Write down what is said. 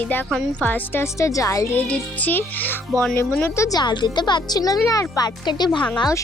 দেখো আমি ফার্স্ট আস্তে জাল দিয়ে দিচ্ছি। বনে বনে তো জাল দিতে পারছিলাম না, আর পাটকাঠি ভাঙাও।